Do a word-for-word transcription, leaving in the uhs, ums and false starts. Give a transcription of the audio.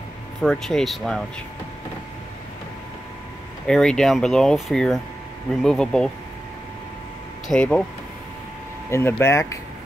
for a chaise lounge. Area down below for your removable table. In the back,